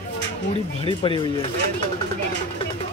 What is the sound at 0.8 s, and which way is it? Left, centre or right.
Speech, centre.